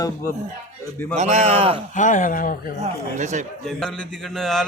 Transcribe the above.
भीमा हा हा, ओके. तिकडनं आला.